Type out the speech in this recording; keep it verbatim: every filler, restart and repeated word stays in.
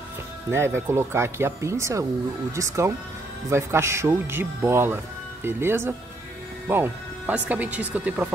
Né? Vai colocar aqui a pinça, o, o discão, e vai ficar show de bola, beleza? Bom, basicamente isso que eu tenho pra falar.